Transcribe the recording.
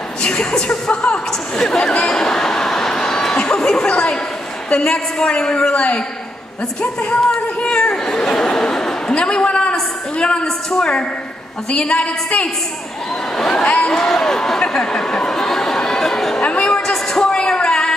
You guys are fucked. And then we were like, the next morning we were like, let's get the hell out of here. And then we went on this tour of the United States. And we were just touring around.